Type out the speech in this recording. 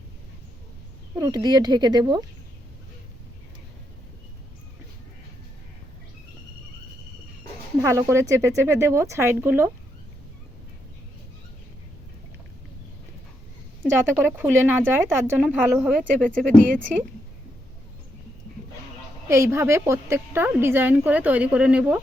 রুটি দিয়ে ঢেকে দেব। ভালো করে চেপে চেপে দেব সাইডগুলো, যাতে করে খুলে না যায়, তার জন্য ভালোভাবে চেপে চেপে দিয়েছি। এইভাবে প্রত্যেকটা ডিজাইন করে তৈরি করে নেব।